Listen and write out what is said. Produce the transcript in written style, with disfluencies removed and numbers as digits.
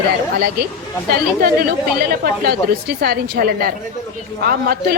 అలాగే తల్లిదండ్రులు పిల్లల పట్ల దృష్టి సారించాలన్నారు. ఆ మత్తులో.